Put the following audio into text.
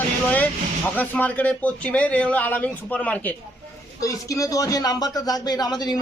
Railway hawkers মার্কেটের পশ্চিমে railway আলামিন সুপার মার্কেট। তো স্ক্রিনে দেওয়া যে নাম্বারটা থাকবে, এটা আমাদের।